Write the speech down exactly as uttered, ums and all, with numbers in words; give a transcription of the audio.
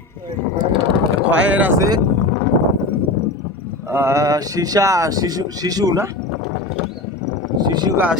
খয়ের আছে, সীসা, শিশু, শিশু না শিশু গাছ।